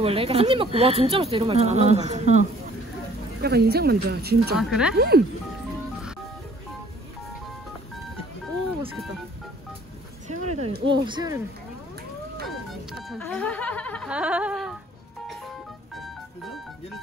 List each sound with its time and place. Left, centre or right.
0.0 s speech: right
3.4 s speech: right
4.6 s speech: centre
4.9 s speech: right
10.2 s a sound: right
10.9 s speech: centre
12.4 s speech: centre
15.9 s music: centre